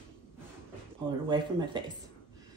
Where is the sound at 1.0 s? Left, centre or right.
Centre.